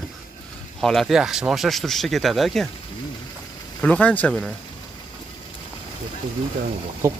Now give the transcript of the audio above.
Holati yaxshi, mashina shu turishcha ketadi aka. Puli qancha buni? 9000 kami bor.